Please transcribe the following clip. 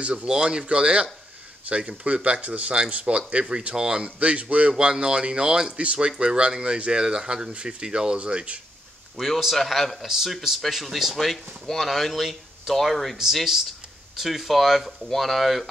Of line you've got out, so you can put it back to the same spot every time. These were $199. This week we're running these out at $150 each. We also have a super special this week, one only, Daiwa Exist 2510.